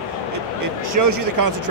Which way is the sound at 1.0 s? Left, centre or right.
Right.